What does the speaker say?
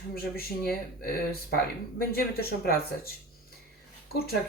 żeby się nie spalił. Będziemy też obracać. Kurczak.